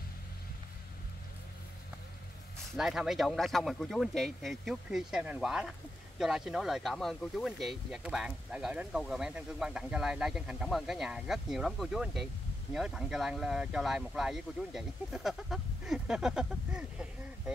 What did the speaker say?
Lai thăm bẫy trộn đã xong rồi cô chú anh chị. Thì trước khi xem thành quả đó, cho Lai xin nói lời cảm ơn cô chú anh chị và các bạn đã gửi đến câu comment thân thương ban tặng cho Lai. Lai chân thành cảm ơn cả nhà rất nhiều lắm cô chú anh chị. Nhớ tặng cho Lai một like với cô chú anh chị. Thì